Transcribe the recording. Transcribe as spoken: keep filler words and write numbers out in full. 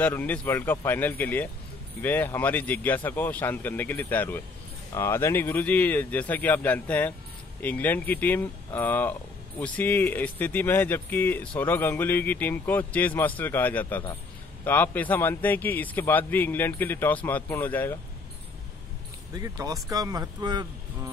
उन्नीस world cup final के लिए वे हमारी जिज्ञासा को शांत करने के लिए तैयार हुए। आदरणीय गुरुजी, जैसा कि आप जानते हैं, इंग्लैंड की टीम उसी स्थिति में है जबकि सौरव गांगुली की टीम को चेज मास्टर कहा जाता था। तो आप ऐसा मानते हैं कि इसके बाद भी इंग्लैंड के लिए टॉस महत्वपूर्ण हो जाएगा? देखिए, टॉस का महत्व।